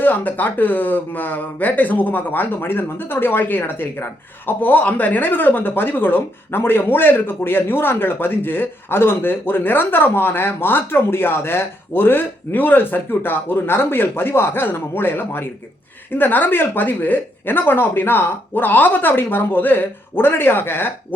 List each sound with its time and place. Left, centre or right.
0.0 s speech: left